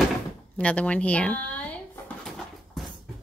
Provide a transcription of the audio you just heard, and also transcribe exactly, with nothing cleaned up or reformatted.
Another one here. Five.